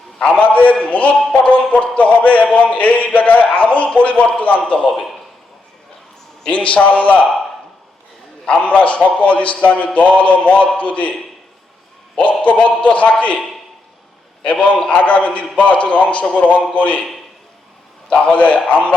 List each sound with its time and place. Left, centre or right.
0.2 s a man's voice: left
6.5 s a man's voice: left
8.4 s a man's voice: left
12.6 s a man's voice: left
14.4 s a man's voice: left
18.1 s a man's voice: left